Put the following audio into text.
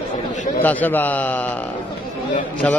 بتاع 7.